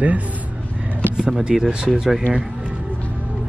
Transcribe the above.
This, some Adidas shoes right here.